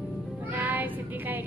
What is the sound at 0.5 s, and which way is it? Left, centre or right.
Child singing, right.